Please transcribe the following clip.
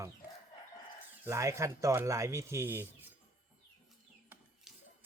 หลายขั้นตอนหลายวิธี